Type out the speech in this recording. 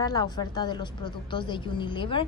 La oferta de los productos de Unilever.